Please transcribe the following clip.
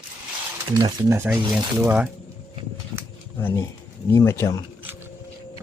Tunas-tunas air yang keluar. Ha, ni. Ni macam.